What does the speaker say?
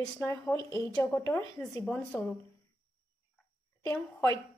কৃষ্ণই হ'ল এই জগতৰ জীৱনস্বৰূপ। তেওঁ সত্য।